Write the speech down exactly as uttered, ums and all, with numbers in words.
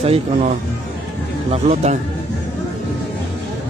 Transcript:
Ahí con lo, la flota.